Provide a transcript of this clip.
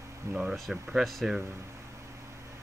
Not as impressive.